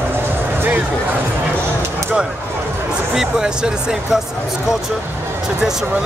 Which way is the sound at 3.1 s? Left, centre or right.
Centre.